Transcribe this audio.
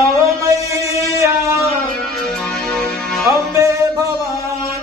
Maiya Ambe Bhavani.